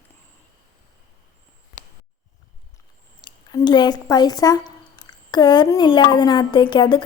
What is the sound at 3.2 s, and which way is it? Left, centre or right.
A woman's voice, centre.